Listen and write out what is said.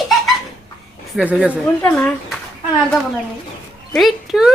গেছে গেছে। কোনটা না? আমি আর যাবো না রে। একটু।